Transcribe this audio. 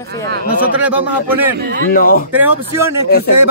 Nosotros les vamos a poner tres opciones que ustedes